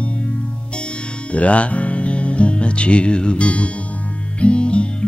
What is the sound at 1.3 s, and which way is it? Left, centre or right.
Music, left.